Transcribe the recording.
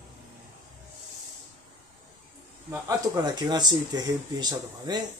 まあ、後から気がついて返品したとかね。